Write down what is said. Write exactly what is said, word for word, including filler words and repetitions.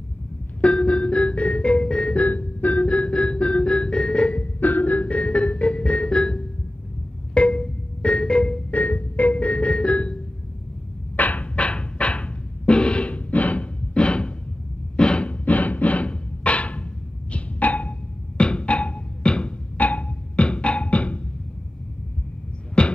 (no speech)